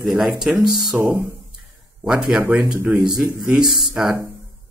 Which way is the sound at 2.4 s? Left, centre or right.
Right.